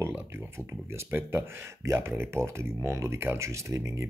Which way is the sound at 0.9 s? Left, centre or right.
Right.